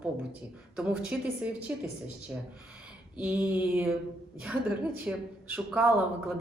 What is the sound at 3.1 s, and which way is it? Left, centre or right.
A woman's voice, centre.